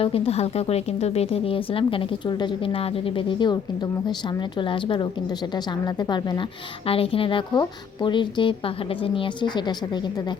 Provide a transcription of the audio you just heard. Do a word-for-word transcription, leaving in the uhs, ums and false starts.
কিন্তু হালকা করে কিন্তু বেঁধে দিয়েছিলাম, কেন কি চুলটা যদি না যদি বেঁধে দিই ওর কিন্তু মুখের সামনে চলে আসবে আর ও কিন্তু সেটা সামলাতে পারবে না। আর এখানে দেখো পরীর যে পাখাটা যে নিয়ে আসছি সেটার সাথে কিন্তু দেখো।